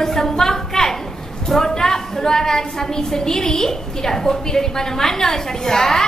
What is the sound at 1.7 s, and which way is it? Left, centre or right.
A woman's voice, centre.